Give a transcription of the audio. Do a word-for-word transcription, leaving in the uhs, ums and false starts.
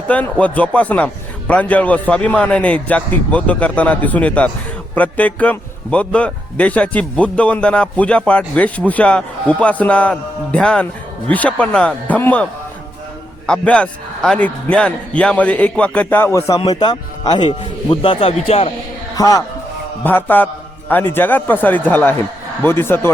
जतन व जोपासना प्रांजळ व स्वाभिमानाने जागतिक बौद्ध करताना दिसून येतात. प्रत्येक बौद्ध देशाची बुद्धवंदना, पूजापाठ, वेशभूषा, उपासना, ध्यान, विपश्यना, धम्म अभ्यास आणि ज्ञान यामध्ये एकवाक्यता व साम्यता आहे. बुद्धाचा विचार हा भारतात आणि जगात प्रसारित झाला आहे. बोधिसत्व.